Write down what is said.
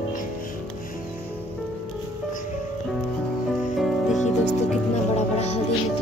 देखिए दोस्तों कितना बड़ा बड़ा हल्दी निकला।